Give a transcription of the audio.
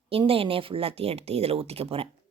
இந்த எண்ணெயை ஃபுல்லாத்தையும் எடுத்து இதில் ஊற்றிக்க போகிறேன்.